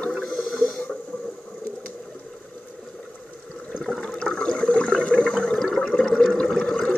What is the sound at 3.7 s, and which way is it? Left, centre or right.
Water, centre.